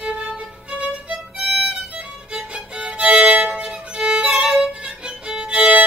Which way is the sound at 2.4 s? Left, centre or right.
Right.